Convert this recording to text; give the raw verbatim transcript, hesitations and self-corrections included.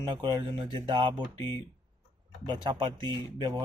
করার জন্য যে দা, বটি বা চাপাতি ব্যবহার।